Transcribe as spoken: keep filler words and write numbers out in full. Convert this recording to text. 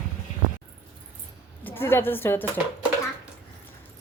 तिथं ठेव, तिथंच ठेव.